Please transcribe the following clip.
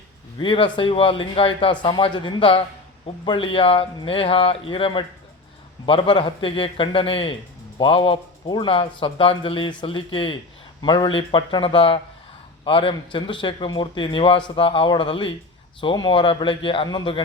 ವೀರಶೈವ ಲಿಂಗಾಯತ ಸಮಾಜದಿಂದ ಹುಬ್ಬಳ್ಳಿಯ ನೇಹಾ ಹಿರೇಮಠ್ ಬರ್ಬರ ಹತ್ಯೆಗೆ ಖಂಡನೆ, ಭಾವಪೂರ್ಣ ಶ್ರದ್ಧಾಂಜಲಿ ಸಲ್ಲಿಕೆ. ಮಳವಳ್ಳಿ ಪಟ್ಟಣದ ಆರ್.ಎಂ. ಚಂದ್ರಶೇಖರಮೂರ್ತಿ ನಿವಾಸದ ಆವರಣದಲ್ಲಿ ಸೋಮವಾರ ಬೆಳಗ್ಗೆ 11 ಗಂಟೆ.